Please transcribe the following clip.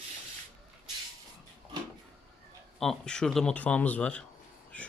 Şurada mutfağımız var.